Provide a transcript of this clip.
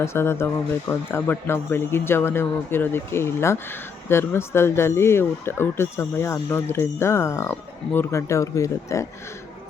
ಪ್ರಸಾದ ತೊಗೊಬೇಕು ಅಂತ. ಬಟ್ ನಾವು ಬೆಳಗಿನ ಜಾವನೇ ಹೋಗಿರೋದಕ್ಕೆ ಇಲ್ಲ. ಧರ್ಮಸ್ಥಳದಲ್ಲಿ ಊಟದ ಸಮಯ 11ರಿಂದ 3 ಗಂಟೆವರೆಗೂ ಇರುತ್ತೆ.